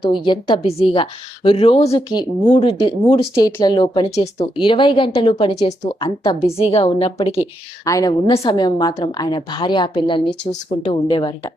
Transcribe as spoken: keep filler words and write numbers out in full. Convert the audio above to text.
ఎంత బిజీగా రోజుకి మూడు మూడు స్టేట్లలో పనిచేస్తూ ఇరవై గంటలు పనిచేస్తూ అంత బిజీగా ఉన్నప్పటికీ ఆయన ఉన్న సమయం మాత్రం ఆయన భార్య పిల్లల్ని చూసుకుంటూ ఉండేవారట.